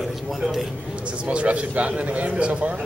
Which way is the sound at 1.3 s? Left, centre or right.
Right.